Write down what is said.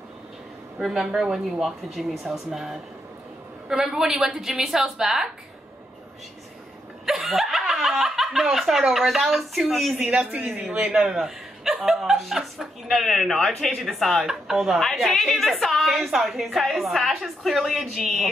Remember when you walked to Jimmy's house mad? Remember when you went to Jimmy's house back? Wow. No, start over. That was too easy. That's too easy. Wait, no, no, no. She's fucking no, no, no, no. I'm changing the song. Hold on. I'm changing the song. Change the song. Change the song. Because Tasha's clearly a G.